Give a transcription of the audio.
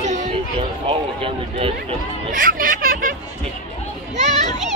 All the garbage bags.